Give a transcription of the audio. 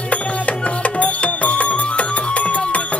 நீயாது நான் போட்ட முடிச்சு.